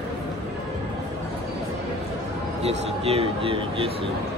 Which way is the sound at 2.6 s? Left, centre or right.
Right.